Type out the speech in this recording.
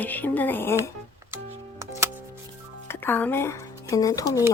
힘드네. 그 다음에 얘는 토미.